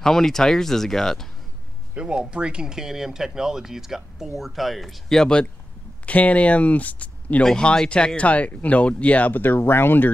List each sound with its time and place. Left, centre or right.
0.0 s speech: centre
2.0 s speech: centre; by 7.4 s left
7.4 s speech: centre; by 10.0 s left